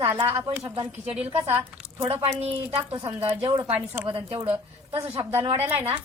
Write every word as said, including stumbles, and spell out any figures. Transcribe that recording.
झाला. आपण शब्दान खिचडील कसा थोडं पाणी टाकतो, समजा जेवढं पाणी सोबत तेवढं, तसं शब्दान वाड्याला आहे ना.